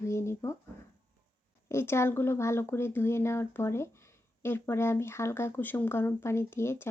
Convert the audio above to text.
ধুয়ে নিব। এই চালগুলো ভালো করে ধুয়ে নেওয়ার পরে এরপরে আমি হালকা কুসুম গরম পানি দিয়ে।